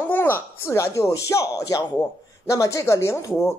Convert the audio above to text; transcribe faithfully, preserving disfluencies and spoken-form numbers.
功了，自然就笑傲江湖。那么这个领土。